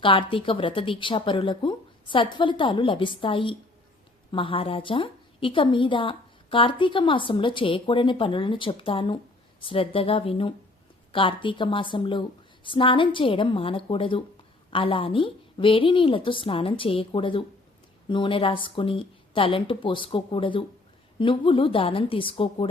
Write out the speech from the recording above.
కార్తీక వ్రత దీక్షాపరులకు సత్ఫలితాలు లభిస్తాయి. మహారాజా, ఇక మీద కార్తీక మాసంలో చేయకూడని పనులను చెప్తాను, శ్రద్ధగా విను. కార్తీక మాసంలో స్నానం చేయడం మానకూడదు. అలా అని వేడి నీళ్లతో స్నానం చేయకూడదు. నూనె రాసుకుని తలంటు పోసుకోకూడదు. నువ్వులు దానం తీసుకోకూడదు.